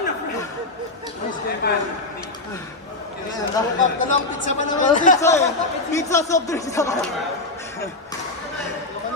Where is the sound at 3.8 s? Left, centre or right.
Left.